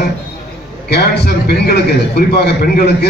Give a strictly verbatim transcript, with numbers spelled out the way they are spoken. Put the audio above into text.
Cancer பெண்களுக்கு, குறிப்பாக பெண்களுக்கு.